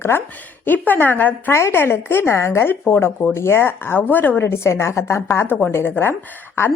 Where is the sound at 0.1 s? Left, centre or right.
Left.